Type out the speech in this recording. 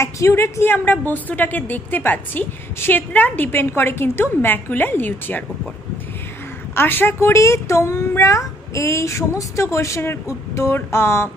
Accurately আমরা বস্তুটাকে দেখতে পাচ্ছি সেটা ডিপেন্ড করে কিন্তু ম্যাকুলা লিউটিয়ার উপর। আশা করি তোমরা এই সমস্ত কোয়েশ্চেনের উত্তর।